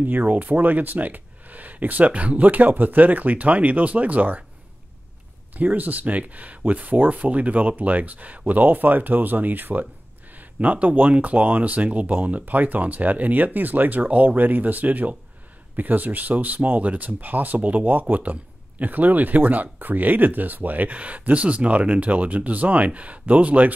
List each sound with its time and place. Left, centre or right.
0.0 s speech: right
5.5 s speech: right
10.3 s speech: right
16.8 s speech: right